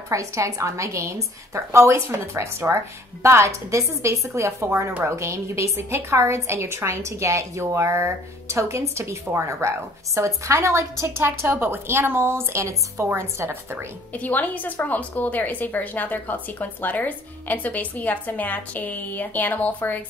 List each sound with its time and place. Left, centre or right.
0.1 s a woman's voice: right
14.1 s a woman's voice: centre